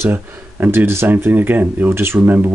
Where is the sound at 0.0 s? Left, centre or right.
Right.